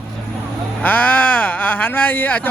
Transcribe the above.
หันมาอีก